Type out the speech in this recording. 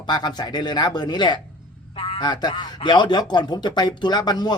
ป้าคำใสได้เลยนะ เบอร์นี้แหละ จ้า แต่เดี๋ยวก่อนผมจะไปธุระบ้านม่วง